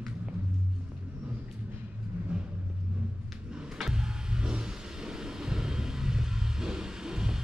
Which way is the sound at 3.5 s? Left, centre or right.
Centre.